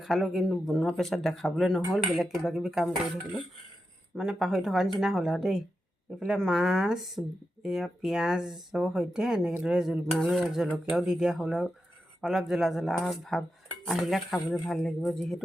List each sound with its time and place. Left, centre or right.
0.0 s speech: centre
4.1 s speech: centre